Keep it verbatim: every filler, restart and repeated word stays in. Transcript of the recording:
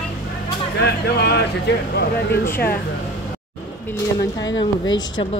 Mura din siya. Bili naman tayo ng vegetable.